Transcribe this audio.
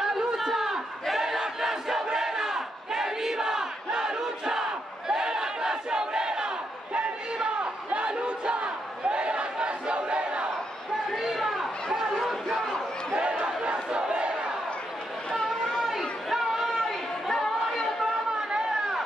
La lucha de la clase obrera, ¡que viva la lucha de la clase obrera! ¡Que viva la lucha de la clase obrera! ¡Que viva la lucha de la clase obrera! ¡No hay, no hay, no hay otra manera!